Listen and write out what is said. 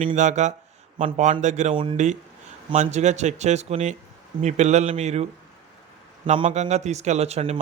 Evening దాకా మన pond దగ్గర ఉండి మంచిగా చెక్ చేసుకుని మీ పిల్లల్ని మీరు నమ్మకంగా తీసుకెళ్ళొచ్చండి.